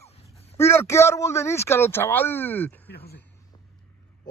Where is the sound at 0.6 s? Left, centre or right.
Centre.